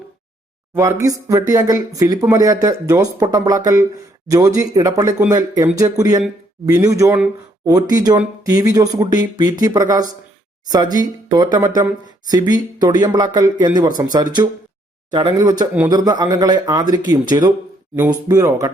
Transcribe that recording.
Varghese Vettiyankal, Philip Malayattu, Jose Pottamplackal, Joji Edappallikunnel, MJ Kurian, Binu John, OT John, TV Josekutty, PT Prakash, Saji Thottamattam, Sibi Thodiyamplackal എന്നിവർ സംസാരിച്ചു. ചടങ്ങിൽ വെച്ച് മുതിർന്ന അംഗങ്ങളെ ആദരിക്കുകയും ചെയ്തു. News bureau.